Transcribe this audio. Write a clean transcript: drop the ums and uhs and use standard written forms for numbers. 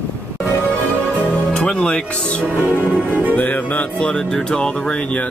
Twin Lakes. They have not flooded due to all the rain yet.